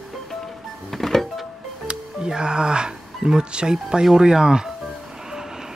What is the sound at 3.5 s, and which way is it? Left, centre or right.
Speech, right.